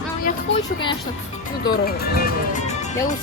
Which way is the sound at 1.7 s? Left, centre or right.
Left.